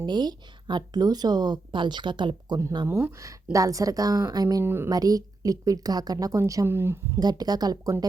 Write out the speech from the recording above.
అట్లు. సో పలుచగా కలుపుకుంటున్నాము. దలసరిగా, I mean మరీ లిక్విడ్ కాకుండా కొంచెం గట్టిగా కలుపుకుంటే.